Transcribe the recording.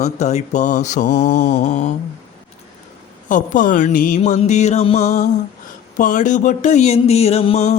தாய்ப்பாசம். அப்பா நீ மந்திரமா, பாடுபட்ட எந்திரம்மா.